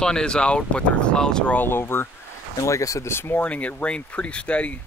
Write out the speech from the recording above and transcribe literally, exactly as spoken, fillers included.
Sun is out, but their clouds are all over. And like I said this morning, it rained pretty steady.